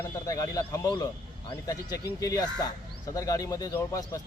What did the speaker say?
नंतर त्या गाडीला थांबवलं आणि त्याची चेकिंग केली असता सदर गाडीमध्ये जवळपास